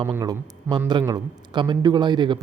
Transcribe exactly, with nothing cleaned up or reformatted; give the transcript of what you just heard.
നാമങ്ങളും മന്ത്രങ്ങളും കമന്റുകളായി രേഖപ്പെടുത്തുക.